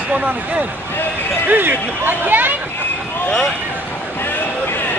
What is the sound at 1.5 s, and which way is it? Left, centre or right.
Speech, right.